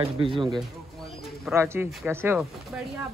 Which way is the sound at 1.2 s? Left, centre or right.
Centre.